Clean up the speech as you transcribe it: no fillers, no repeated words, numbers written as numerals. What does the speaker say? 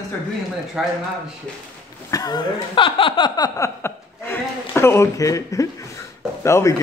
Start doing, I'm gonna try them out and shit. Whatever. Hey, man. Okay. That'll be good.